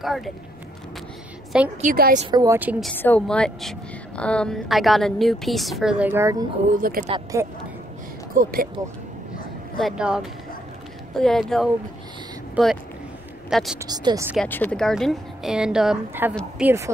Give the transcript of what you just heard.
Garden. Thank you guys for watching so much. I got a new piece for the garden. Oh, look at that pit. Cool pit bull. Look at that dog. Look at that dog. But that's just a sketch of the garden. And have a beautiful